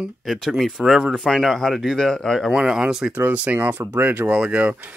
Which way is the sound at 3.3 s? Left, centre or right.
Right.